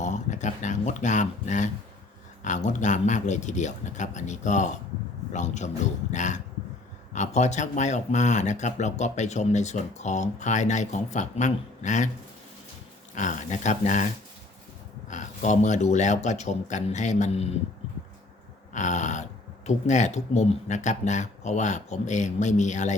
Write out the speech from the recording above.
นะครับนะงดงามนะ งดงามมากเลยทีเดียวนะครับ อันนี้ก็ ลองชมดูนะ พอชักไม้ออกมานะครับ เราก็ไปชมในส่วนของภายในของฝักมั่งนะ นะครับนะ ก็เมื่อดูแล้วก็ชมกันให้มัน ทุกแง่ทุกมุมนะครับนะเพราะว่าผมเองไม่มีอะไร